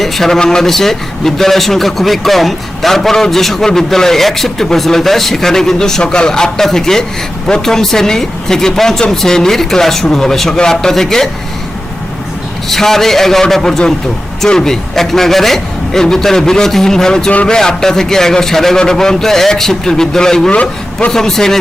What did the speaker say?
সারা বাংলাদেশে বিদ্যালয়ের সংখ্যা খুবই কম, তারপরেও যে সকল বিদ্যালয়ে এক শিফটে পরিচালিত হয় সেখানে কিন্তু সকাল 8টা থেকে প্রথম শ্রেণী থেকে পঞ্চম শ্রেণীর ক্লাস শুরু হবে। সকাল 8টা থেকে 11:30 পর্যন্ত চলবে এক নাগারে, এর ভিতরে বিরতিহীনভাবে চলবে। 8টা থেকে 11:30 পর্যন্ত এক শিফটের বিদ্যালয়গুলো প্রথম শ্রেণীর।